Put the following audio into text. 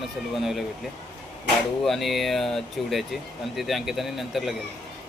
नसेल बनवायला भेटले लाडू आणि चिवड्याची, आणि तिथे अंकिताने नंतरला गेले.